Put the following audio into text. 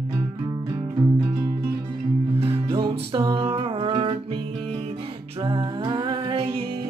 Don't start me trying.